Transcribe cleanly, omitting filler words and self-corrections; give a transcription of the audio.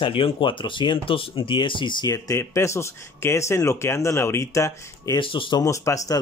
Salió en 417 pesos, que es en lo que andan ahorita estos tomos pasta.